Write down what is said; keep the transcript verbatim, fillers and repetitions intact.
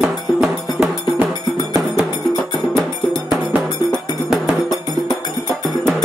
(no speech)